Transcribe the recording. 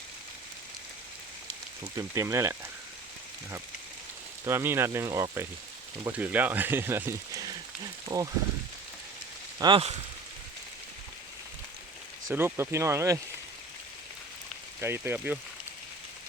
ถูกเต็มๆเลยแหละ นะครับ แต่ว่ามีนัดหนึ่งออกไปทีมันบ่ถือแล้ว นัดนี้ โอ้ เอา สรุปกับพี่น้องเลย ไก่เติบอยู่